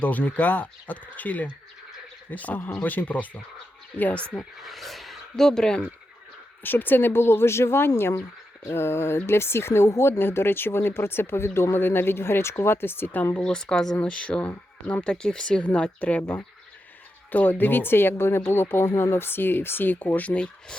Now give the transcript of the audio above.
Должника отключили. И все. Очень просто. Ясно. Добре, щоб це не було виживанням для всіх неугодних. До речі, вони про це повідомили. Навіть в гарячкуватості там було сказано, що нам таких всіх гнать треба. То дивіться, якби не було погнано всі, всі і кожний.